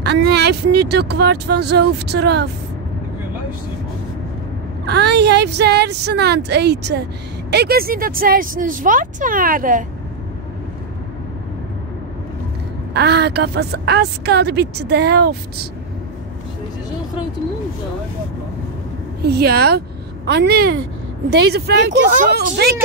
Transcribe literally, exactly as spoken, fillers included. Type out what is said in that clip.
En hij heeft nu de kwart van zijn hoofd eraf. Ik wil luisteren, man. Ah, hij heeft zijn hersenen aan het eten. Ik wist niet dat zijn hersenen zwart waren. Ah, kafası az kaldı, bitti de helft. Ze is zo'n grote mond dan. Ja, Anne, deze vrouwtjes zo.